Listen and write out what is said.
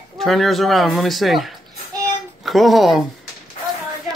Turn yours around. Let me see. Cool.